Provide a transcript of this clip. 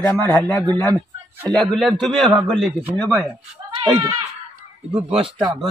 আমার হালা গুলাম, হালা গুলাম, তুমিও পাগল অই গেছো নি ভাই? এই তো, ইগু বস্তা,